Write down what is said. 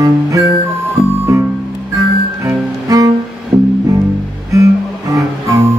(no speech)